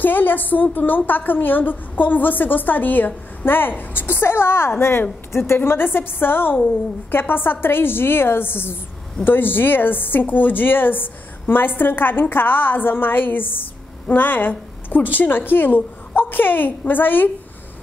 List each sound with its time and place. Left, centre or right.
0.0 s a woman's voice: left